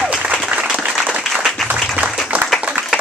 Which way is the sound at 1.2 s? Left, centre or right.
Centre.